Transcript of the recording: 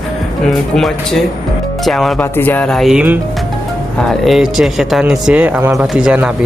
ঘুমাচ্ছে। আমার ভাতিজা রাইম, আর এই হচ্ছে খেতার নিচে আমার ভাতিজা নাবি।